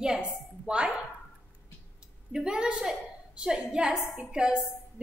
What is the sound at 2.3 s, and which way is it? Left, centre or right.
A woman's voice, centre.